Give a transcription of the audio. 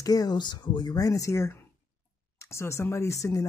Scales, well, Uranus here. So if somebody's sending